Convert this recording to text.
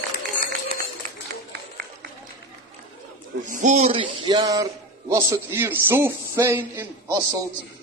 Vorig jaar was het hier zo fijn in Hasselt.